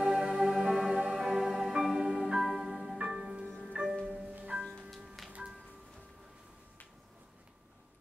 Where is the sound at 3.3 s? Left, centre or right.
Centre.